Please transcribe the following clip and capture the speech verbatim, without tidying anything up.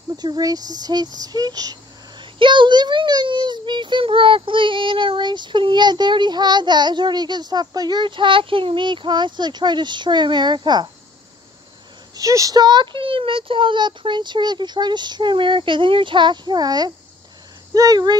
With your racist hate speech? Yeah, living on these beef and broccoli and a rice pudding. Yeah, they already had that. It's already good stuff. But you're attacking me constantly, trying to destroy America. So you're stalking your mental health, that Prince Harry, like you're trying to destroy America. Then you're attacking her, right? You're like